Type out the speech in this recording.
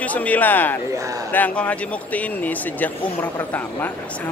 79. Iya. Dan Kong Haji Mukti ini sejak umroh pertama.